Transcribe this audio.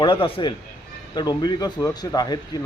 पडत असेल तर डोंबिवलीकर सुरक्षित आहेत की?